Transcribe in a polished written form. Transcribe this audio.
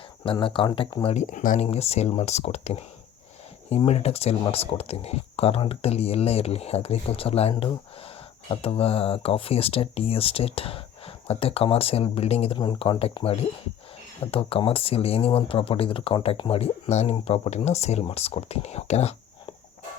ನನ್ನ ಕಾಂಟ್ಯಾಕ್ಟ್ ಮಾಡಿ, ನಾನು ನಿಮಗೆ ಸೇಲ್ ಮಾಡಿಸ್ಕೊಡ್ತೀನಿ. ಇಮ್ಮಿಡಿಯೇಟಾಗಿ ಸೇಲ್ ಮಾಡಿಸ್ಕೊಡ್ತೀನಿ. ಕರ್ನಾಟಕದಲ್ಲಿ ಎಲ್ಲೇ ಇರಲಿ, ಅಗ್ರಿಕಲ್ಚರ್ ಲ್ಯಾಂಡು ಅಥವಾ coffee estate, tea estate ಮತ್ತು ಕಮರ್ಷಿಯಲ್ ಬಿಲ್ಡಿಂಗ್ ಇದ್ದರೆ ನನ್ನ ಕಾಂಟ್ಯಾಕ್ಟ್ ಮಾಡಿ. ಅಥವಾ ಕಮರ್ಷಿಯಲ್ ಏನೇ ಒಂದು ಪ್ರಾಪರ್ಟಿ ಇದ್ದರೂ ಕಾಂಟ್ಯಾಕ್ಟ್ ಮಾಡಿ, ನಾನು ನಿಮ್ಮ ಪ್ರಾಪರ್ಟಿನ ಸೇಲ್ ಮಾಡಿಸ್ಕೊಡ್ತೀನಿ, ಓಕೆನಾ?